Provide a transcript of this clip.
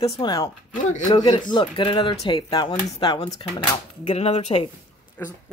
This one out. Look, go get it. Look, get another tape. That one's coming out. Get another tape.